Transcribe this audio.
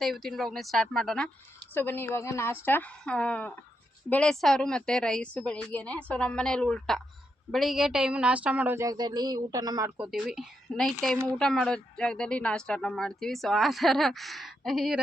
ಇವತ್ತಿನ ವ್ಲಾಗ್ನ ಸ್ಟಾರ್ಟ್ ಮಾಡೋಣ. ಸೊ ಬನ್ನಿ, ಇವಾಗ ನಾಷ್ಟ ಬೇಳೆ ಸಾರು ಮತ್ತು ರೈಸು ಬೆಳಿಗ್ಗೆನೆ. ಸೊ ನಮ್ಮ ಮನೇಲಿ ಉಲ್ಟಾ, ಬೆಳಿಗ್ಗೆ ಟೈಮು ನಾಷ್ಟ ಮಾಡೋ ಜಾಗದಲ್ಲಿ ಊಟನ ಮಾಡ್ಕೋತೀವಿ, ನೈಟ್ ಟೈಮು ಊಟ ಮಾಡೋ ಜಾಗದಲ್ಲಿ ನಾಷ್ಟನ ಮಾಡ್ತೀವಿ. ಸೊ ಆ ಥರ.